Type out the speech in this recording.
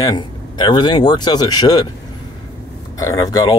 And everything works as it should. I mean, I've got all